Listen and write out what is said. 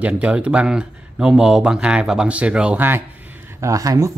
Dành cho cái băng normal, băng 2 và băng CRO2, hai mức.